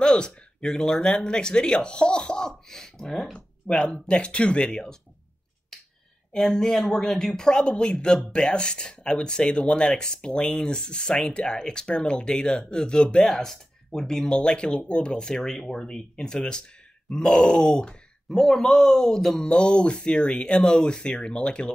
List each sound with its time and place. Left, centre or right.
0.0 s speech: centre
6.3 s speech: centre